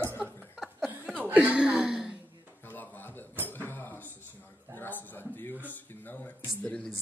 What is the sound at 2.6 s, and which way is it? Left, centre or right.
Music, left.